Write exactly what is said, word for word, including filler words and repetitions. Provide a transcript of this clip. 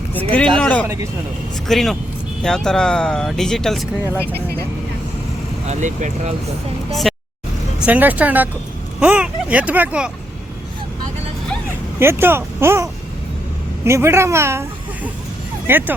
Screen ನೋಡು, screen ಯಾವ ಥರ ಡಿಜಿಟಲ್ ಸ್ಕ್ರೀನ್ ಎಲ್ಲ ಚೆನ್ನಾಗಿದೆ. ಅಲ್ಲಿ petrol. Centre stand ಹಾಕು. ಹ್ಞೂ, ಎತ್ತಬೇಕು, ಎತ್ತು. ಹ್ಞೂ, ನೀ ಬಿಡ್ರಮ್ಮ, ಎತ್ತು.